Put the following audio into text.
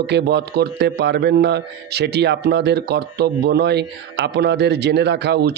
বধ করতে পারবেন না, সেটি আপনাদের কর্তব্য নয়। আপনাদের জেনে রাখা উচিত।